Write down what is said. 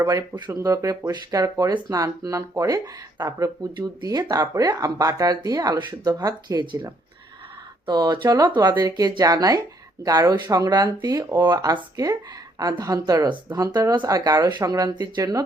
বাড়ি সুন্দর করে পরিষ্কার করে স্নান টান করে তারপরে পুজো দিয়ে তারপরে বাটার দিয়ে আলু সেদ্ধ ভাত খেয়েছিলাম। তো চলো তোমাদেরকে জানাই গারো সংক্রান্তি ও আজকে ধনতেরস আর গারো সংক্রান্তির জন্য।